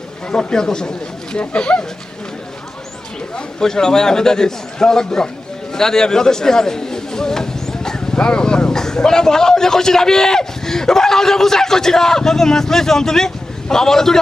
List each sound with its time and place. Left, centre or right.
0.3 s a man's voice: left
1.4 s speech: left
3.6 s a man's voice: left